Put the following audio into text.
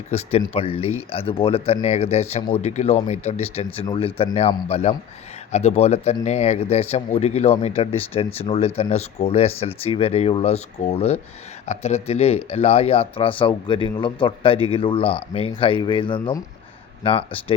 Christian പള്ളി, അതുപോലെ തന്നെ ഏകദേശം 1 കിലോമീറ്റർ ഡിസ്റ്റൻസിനുള്ളിൽ തന്നെ അമ്പലം, അതുപോലെ തന്നെ ഏകദേശം 1 കിലോമീറ്റർ ഡിസ്റ്റൻസിനുള്ളിൽ തന്നെ സ്കൂള്, SLC വരെയുള്ള സ്കൂള്, അത്തരത്തിൽ എല്ലാ യാത്രാ സൗകര്യങ്ങളും തൊട്ടരികിലുള്ള മെയിൻ ഹൈവേയിൽ നിന്നും.